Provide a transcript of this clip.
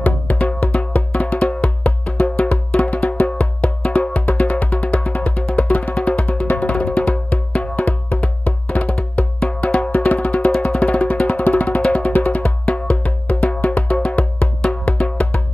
(no speech)